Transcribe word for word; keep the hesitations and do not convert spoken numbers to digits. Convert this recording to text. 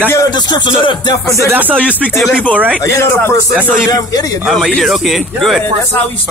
Give a description, not a definition. So that's how you speak to your people, right? You're not a person. That's how you. Damn idiot. You're I'm an idiot. Okay, good. That's how we.